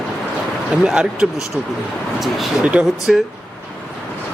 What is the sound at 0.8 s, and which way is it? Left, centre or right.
Speech, centre.